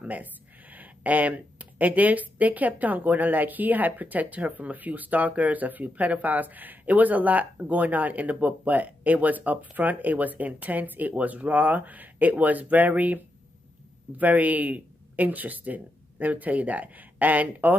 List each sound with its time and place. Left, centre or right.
0.0 s speech: right